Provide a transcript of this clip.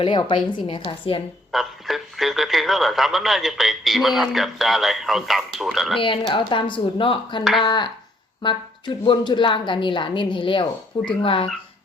แล้วไปจังซี่แหมค่ะเซียน ครับถือก็ถือแล้วล่ะถามมันน่าจะไปตีมันทำจับจ้าอะไรเอาตามสูตรนั่นแหละ แม่นก็เอาตามสูตรเนาะคันว่ามักชุดบนชุดล่างกันนี่ล่ะเน้นให้แล้ว พูดถึงว่า